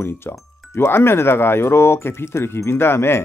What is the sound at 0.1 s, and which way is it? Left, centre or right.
Speech, left.